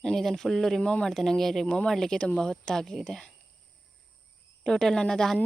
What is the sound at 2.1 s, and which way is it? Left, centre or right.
Speech, left.